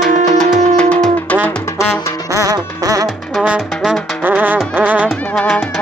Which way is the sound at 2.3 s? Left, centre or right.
Right.